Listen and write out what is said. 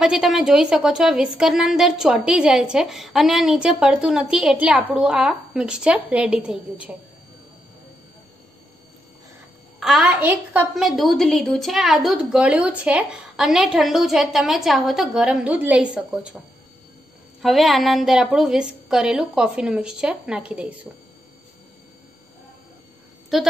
પછી તમે જોઈ શકો છો, આ વિસ્કરના અંદર ચોંટી જાય છે અને આ નીચે પડતું નથી, એટલે આપણું આ મિક્સચર રેડી થઈ ગયું છે. આ એક કપ મેં દૂધ લીધું છે. આ દૂધ ગળ્યું છે અને ઠંડુ છે. તમે ચાહો તો ગરમ દૂધ લઈ શકો છો. હવે આના અંદર આપણું વિસ્ક કરેલું કોફીનું મિક્સચર નાખી દઈશું. તો